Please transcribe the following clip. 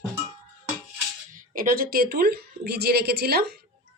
এটা হচ্ছে তেঁতুল ভিজিয়ে রেখেছিলাম।